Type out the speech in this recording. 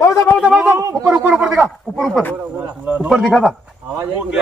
ऊपर ऊपर ऊपर दिखा, ऊपर ऊपर ऊपर दिखा था।